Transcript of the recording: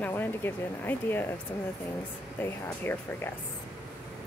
I wanted to give you an idea of some of the things they have here for guests.